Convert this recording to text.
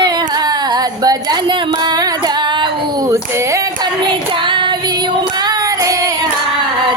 હાથ, ભજનમાં જાવું છે. ઘરની ચાવી મારે હાથ.